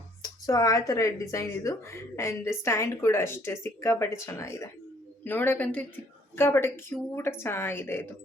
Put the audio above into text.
So ಆ ಥರ design ಇದು. ಆ್ಯಂಡ್ ಸ್ಟ್ಯಾಂಡ್ ಕೂಡ ಅಷ್ಟೇ ಸಿಕ್ಕಾಪಟ್ಟೆ ಚೆನ್ನಾಗಿದೆ. ನೋಡೋಕ್ಕಂತೂ ಸಿಕ್ಕಾಪಟ್ಟೆ ಕ್ಯೂಟಾಗಿ ಚೆನ್ನಾಗಿದೆ ಇದು.